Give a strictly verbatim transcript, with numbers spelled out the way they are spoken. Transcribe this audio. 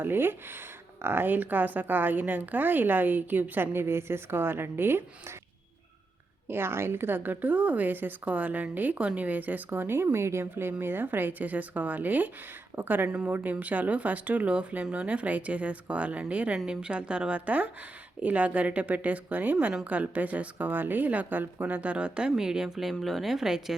Oil కాస్త కాగినాక ఇలా ఈ క్యూబ్స్ అన్నీ వేసేసుకోవాలండి. ఈ ఆయిల్కి తగ్గట్టు వేసేసుకోవాలండి. కొన్ని వేసేసుకొని మీడియం ఫ్లేమ్ మీద ఫ్రై చేసేసుకోవాలి. ఒక రెండు మూడు నిమిషాలు ఫస్ట్ లో ఫ్లేమ్లోనే ఫ్రై చేసేసుకోవాలండి. రెండు నిమిషాల తర్వాత ఇలా గరిటె పెట్టేసుకొని మనం కలిపేసేసుకోవాలి. ఇలా కలుపుకున్న తర్వాత మీడియం ఫ్లేమ్లోనే ఫ్రై.